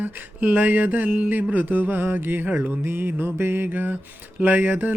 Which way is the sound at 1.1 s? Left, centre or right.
Right.